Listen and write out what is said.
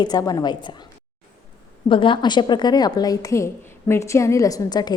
ठेचा बनवायचा. बघा, अशा प्रकारे आपला इथे मिरची आणि लसूणचा ठेचा.